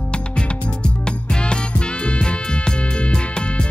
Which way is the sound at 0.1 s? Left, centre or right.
Centre.